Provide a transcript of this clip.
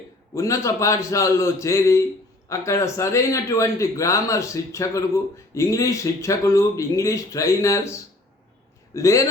ఉన్నత పాఠశాలలో చేరి అక్కడ సరైనటువంటి గ్రామర్ శిక్షకులు, ఇంగ్లీష్ శిక్షకులు, ఇంగ్లీష్ ట్రైనర్స్.